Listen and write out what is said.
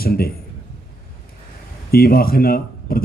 ഈ വാഹന.